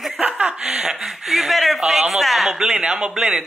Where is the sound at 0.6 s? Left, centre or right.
Centre.